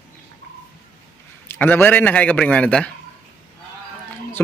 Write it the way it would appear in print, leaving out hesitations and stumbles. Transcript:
அந்த வேறு என்ன காய்க்க போறீங்க அனிதா?